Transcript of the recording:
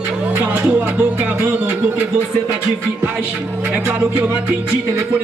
Cala tua boca, mano, porque você tá de viagem. É claro que eu não atendi telefone.